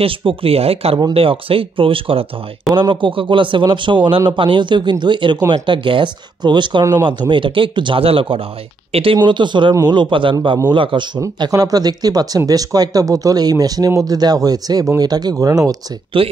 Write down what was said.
বিশেষ প্রক্রিয়ায় carbon die oxide প্রবেশ করাতে হয়। যেমন আমরা Coca Cola, 7 up সহ অন্যান্য পানীয়তেও কিন্তু এরকম একটা গ্যাস প্রবেশ করানোর মাধ্যমে এটাকে একটু ঝাঁঝালো করা হয়। এটাই মূলত সোডার মূল উপাদান বা মূল আকর্ষণ। এখন আপনারা দেখতেই পাচ্ছেন বেশ কয়েকটা বোতল এই মেশিনের মধ্যে দেওয়া হয়েছে এবং এটাকে ঘোরানো হচ্ছে। তো।